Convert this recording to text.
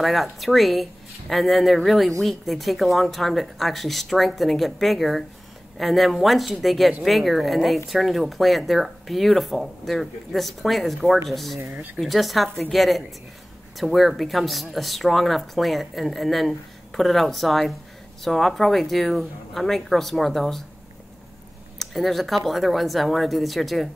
I got three, and then they're really weak. They take a long time to actually strengthen and get bigger. And then once they get bigger and they turn into a plant, they're beautiful. This plant is gorgeous. You just have to get it to where it becomes a strong enough plant and then put it outside. So I'll probably do, I might grow some more of those. And there's a couple other ones I want to do this year too.